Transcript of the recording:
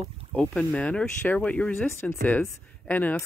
open manner, share what your resistance is, and ask.